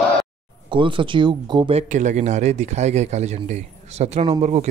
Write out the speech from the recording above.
कुल सचिव go back के लगे नारे, दिखाए गए काले झंडे। 17 नवंबर को।